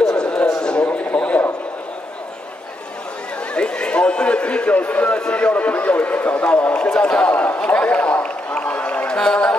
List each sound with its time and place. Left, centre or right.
0.1 s a sound: centre
0.8 s radio: left
3.5 s run: centre